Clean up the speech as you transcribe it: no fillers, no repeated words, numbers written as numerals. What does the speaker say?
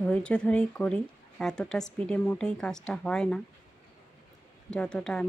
ধৈর্য ধরেই করি, এতটা স্পিডে মোটেই কাজটা হয় না যতটা।